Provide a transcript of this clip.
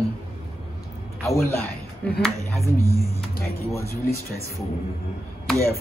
I won't lie, it hasn't been easy. Like, it was really stressful. Yeah.